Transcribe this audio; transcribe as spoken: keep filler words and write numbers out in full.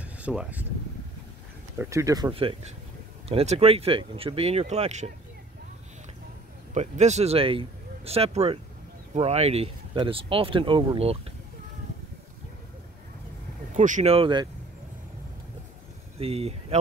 Celeste. They're two different figs. And it's a great fig and should be in your collection. But this is a separate variety that is often overlooked. Of course, you know that the